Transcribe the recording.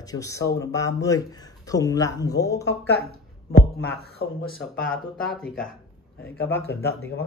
Chiều sâu là 30, thùng lạm gỗ góc cạnh, mộc mạc, không có spa tốt tát gì cả. Đấy, các bác cẩn thận thì các bác.